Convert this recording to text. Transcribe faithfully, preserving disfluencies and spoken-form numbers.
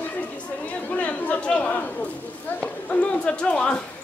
这个是你过来这找啊，弄这找啊。